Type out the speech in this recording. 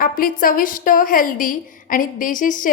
आपली चविष्ट, हेल्दी आणि देशी.